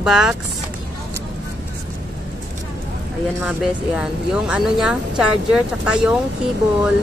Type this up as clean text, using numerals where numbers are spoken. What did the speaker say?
Box. Ayan mga bes, ayan. Yung ano niya, charger, tsaka yung cable.